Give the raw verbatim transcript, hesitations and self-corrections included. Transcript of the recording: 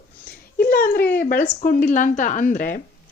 ಇಲ್ಲ ಅಂದರೆ ಬಳಸ್ಕೊಂಡಿಲ್ಲ ಅಂತ ಅಂದರೆ.